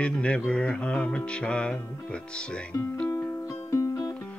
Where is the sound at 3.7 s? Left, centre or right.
Left.